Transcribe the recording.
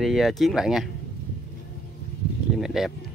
Đi chiến lại nha. Chim này đẹp.